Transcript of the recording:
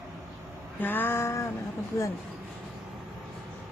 ยาวนะคะเพื่อนๆ